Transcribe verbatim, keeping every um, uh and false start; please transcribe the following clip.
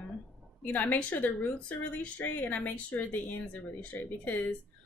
You know, I make sure the roots are really straight and I make sure the ends are really straight, because